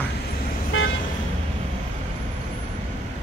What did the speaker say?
(no speech)